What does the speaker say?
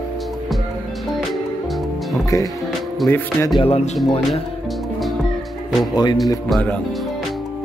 Oke, liftnya jalan semuanya. Oh, ini lift barang.